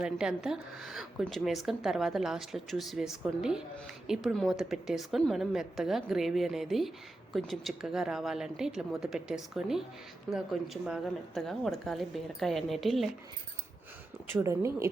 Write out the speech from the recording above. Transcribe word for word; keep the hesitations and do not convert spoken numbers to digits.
అంటే అంత కొంచెం వేసుకొని తర్వాత లాస్ట్లో చూసి వేసుకోండి. ఇప్పుడు మూత పెట్టేసుకొని మనం మెత్తగా గ్రేవీ అనేది కొంచెం చిక్కగా రావాలంటే ఇట్లా మూత పెట్టేసుకొని ఇంకా కొంచెం బాగా మెత్తగా ఉడకాలి బీరకాయ అనేది. చూడండి.